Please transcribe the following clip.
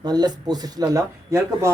നല്ല പൊസിഷനിലല്ല. ഇയാൾക്ക്.